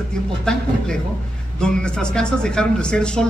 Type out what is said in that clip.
Tiempo tan complejo, donde nuestras casas dejaron de ser solo